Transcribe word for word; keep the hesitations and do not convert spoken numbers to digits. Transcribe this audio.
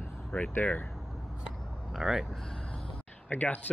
Right there. All right. I got